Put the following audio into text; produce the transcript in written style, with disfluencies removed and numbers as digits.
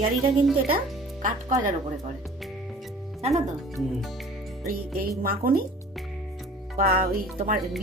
বিহারিরা কিন্তু এটা কাঠ কয়লার উপরে করে, জানো তো? এই মাকনি বা ওই তোমার।